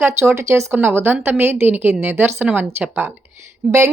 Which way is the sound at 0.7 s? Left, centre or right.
Right.